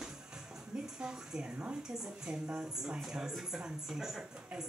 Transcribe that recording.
Mittwoch, der 9. September 2020. Es